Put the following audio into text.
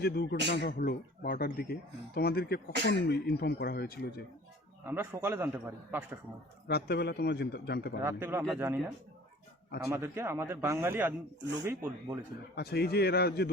যে দুর্ঘটনাটা হলো 12টার দিকে, তোমাদেরকে কখন ইনফর্ম করা হয়েছিল যে? আমরা সকালে জানতে পারি 5টার সময়। রাত্রেবেলা তোমরা জানতে পারো? রাত্রেবেলা আমরা জানি না। আমাদেরকে আমাদের বাঙালি লোকেই বলেছিল। আচ্ছা, এই যে এরা যে।